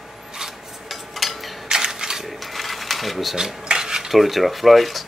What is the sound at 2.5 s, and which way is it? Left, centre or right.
Mechanisms, centre.